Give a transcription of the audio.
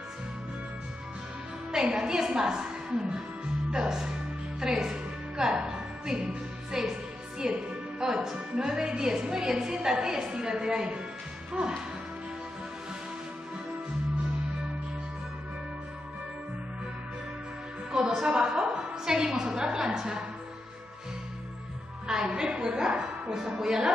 Venga, 10 más. 1, 2, 3, 4, 5, 6, 7, 8, 9 y 10. Muy bien, siéntate y estírate ahí. Codos abajo, seguimos otra plancha. Ahí, recuerda, pues apoya la